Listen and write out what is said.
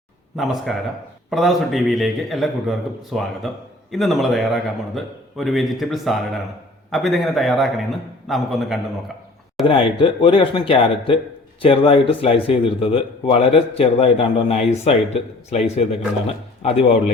നമസ്കാരം, പ്രതാപ് ടിവിയിലേക്ക് എല്ലാ കൂട്ടുകാർക്കും സ്വാഗതം. ഇന്ന് നമ്മൾ തയ്യാറാക്കാൻ പോകുന്നത് ഒരു വെജിറ്റബിൾ സാലഡാണ്. അപ്പോൾ ഇതെങ്ങനെ തയ്യാറാക്കണമെന്ന് നമുക്കൊന്ന് കണ്ടു നോക്കാം. അതിനായിട്ട് ഒരു കഷ്ണം ക്യാരറ്റ് ചെറുതായിട്ട് സ്ലൈസ് ചെയ്തെടുത്തത്, വളരെ ചെറുതായിട്ടാണോ നൈസായിട്ട് സ്ലൈസ് ചെയ്തേക്കുന്നതാണ്. ആദ്യ ബൗളിലേക്ക്.